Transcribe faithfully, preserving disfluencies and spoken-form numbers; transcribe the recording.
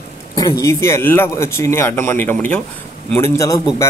ஈஸியாக எல்லா கொஸ்டினையும் அட்டன் பண்ணிட முடியும். முடிஞ்ச அளவு புக்.